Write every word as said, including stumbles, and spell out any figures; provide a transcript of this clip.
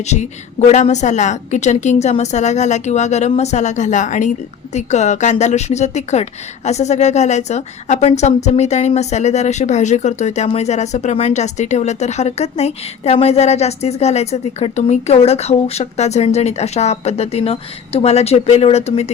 गोडा मसाला, किचन किंगचा मसाला घाला किंवा गरम मसाला घाला आणि तिक कांदा लसणीचं तिखट असं सगळं घालायचं. आपण चमचमीत आणि मसालेदार अशी भाजी करतोय, त्यामुळे जरासं प्रमाण जास्ती ठेवलं तर हरकत नाही. त्यामुळे जरा जास्तीच घालायचं तिखट. तुम्ही केवढं खाऊ शकता झणझणीत अशा पद्धतीनं तुम्हाला झेपेल एवढं तुम्ही.